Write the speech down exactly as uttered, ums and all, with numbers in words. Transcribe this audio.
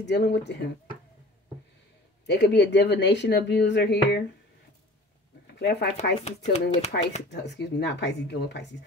Dealing with them. They could be a divination abuser here. Clarify Pisces dealing with Pisces. Excuse me, not Pisces dealing with Pisces.